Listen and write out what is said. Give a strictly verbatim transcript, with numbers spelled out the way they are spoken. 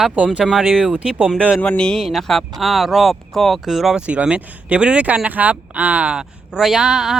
ครับผมจะมารีวิวที่ผมเดินวันนี้นะครับอ่ารอบก็คือรอบ สี่ร้อย เมตร เดี๋ยวไปดูด้วยกันนะครับอ่าระยะ